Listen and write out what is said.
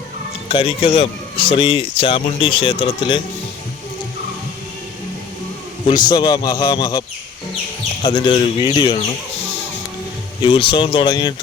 കരിക്കകം ശ്രീ ചാമുണ്ഡി ക്ഷേത്രത്തിലെ ഉത്സവ മഹാമഹം അതിന്റെ ഒരു വീഡിയോ ആണ്. ഈ ഉത്സവം തുടങ്ങിയിട്ട്.